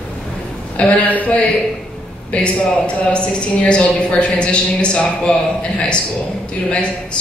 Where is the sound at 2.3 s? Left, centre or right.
Left.